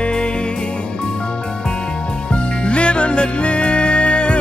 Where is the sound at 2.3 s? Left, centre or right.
Left.